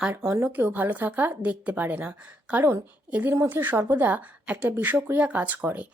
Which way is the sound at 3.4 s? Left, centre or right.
Right.